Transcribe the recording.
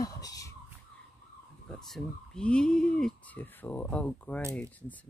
Gosh, I've got some beautiful old graves and some